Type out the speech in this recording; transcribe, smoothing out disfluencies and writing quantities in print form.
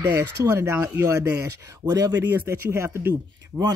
Dash, 200 yard dash, whatever it is that you have to do. Run.